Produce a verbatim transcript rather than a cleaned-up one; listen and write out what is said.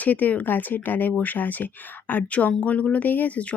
গাছের ডালে বসে আছে। আর জঙ্গলগুলো দেখেছো?